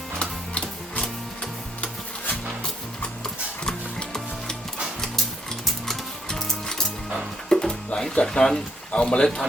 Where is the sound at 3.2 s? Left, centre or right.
Centre.